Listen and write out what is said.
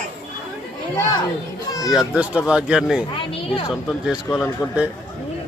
ఈ అదృష్ట భాగ్యాన్ని మీ సొంతం చేసుకోవాలనుకుంటే.